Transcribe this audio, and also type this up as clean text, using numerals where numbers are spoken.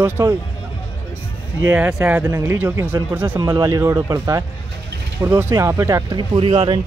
दोस्तों ये है शहद नंगली, जो कि हसनपुर से संभल वाली रोड पर पड़ता है। और दोस्तों यहाँ पे ट्रैक्टर की पूरी गारंटी।